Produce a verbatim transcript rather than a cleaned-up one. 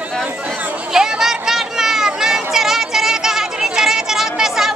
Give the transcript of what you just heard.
Labour card में नाम चढ़ा चढ़ा के, हाजिरी चढ़ा चढ़ा के पैसा।